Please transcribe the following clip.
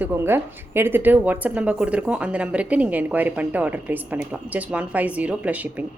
எடுத்துக்கோங்க. எடுத்துகிட்டு WhatsApp number கொடுத்துருக்கோம். அந்த நம்பருக்கு நீங்கள் என்கொயரி பண்ணிட்டு ஆர்டர் ப்ளேஸ் பண்ணிக்கலாம். Just 150 plus shipping.